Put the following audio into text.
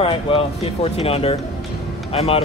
All right, well, see you at 14 under. I'm out of